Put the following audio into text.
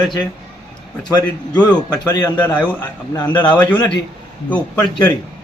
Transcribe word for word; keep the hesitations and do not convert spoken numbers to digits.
છે. પછવાડી જોયું, પછવાડી અંદર આવ્યું, આપણે અંદર આવવા જેવું નથી તો ઉપર ચડી.